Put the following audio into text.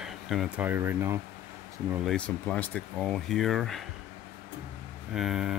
Kind of tired right now, so I'm gonna lay some plastic all here. And